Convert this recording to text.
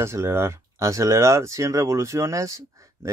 Acelerar. Acelerar 100 revoluciones.